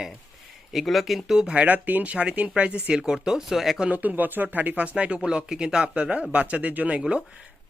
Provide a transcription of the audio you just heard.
এগুলো কিন্তু ভাইরা 3 3.5 প্রাইসে সেল করতো। সো এখন নতুন বছর 31st night উপলক্ষে কিন্তু আপনারা বাচ্চাদের জন্য এগুলো।